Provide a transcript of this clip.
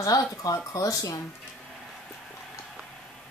As I like to call it, Coliseum.